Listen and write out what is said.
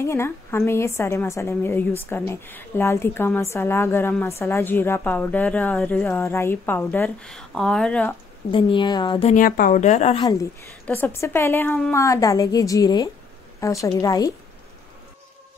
ना, हमें ये सारे मसाले में यूज़ करने, लाल तीखा मसाला, गरम मसाला, जीरा पाउडर, राई पाउडर और धनिया पाउडर और हल्दी। तो सबसे पहले हम डालेंगे जीरे, सॉरी राई।